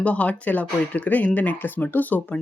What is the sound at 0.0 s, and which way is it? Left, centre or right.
Speech, left.